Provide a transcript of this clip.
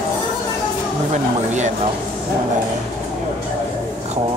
นี่เป็นมื้อเย็นเนาะอะไร เขา